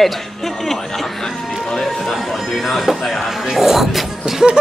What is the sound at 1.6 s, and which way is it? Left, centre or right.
Chatter, centre.